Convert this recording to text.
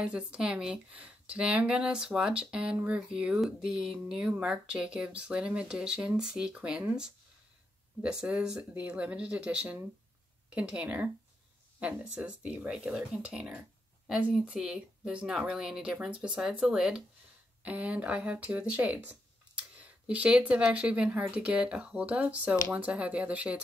Guys, it's Tammy. Today I'm going to swatch and review the new Marc Jacobs Limited Edition Sequins. This is the limited edition container, and this is the regular container. As you can see, there's not really any difference besides the lid, and I have two of the shades. These shades have actually been hard to get a hold of, so once I have the other shades,